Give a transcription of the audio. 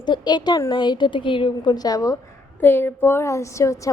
তো এটা না, এটা থেকে এরকম করে যাবো। তো এরপর আসছে হচ্ছে।